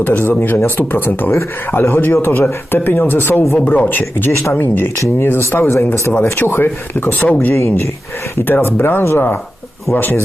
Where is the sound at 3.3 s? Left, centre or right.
Left.